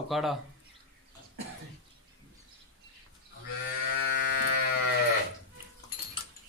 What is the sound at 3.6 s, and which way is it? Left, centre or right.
Livestock, left.